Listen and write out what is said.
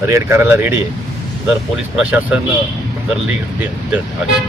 Red करायला ready आहे. जर पोलीस प्रशासन जर.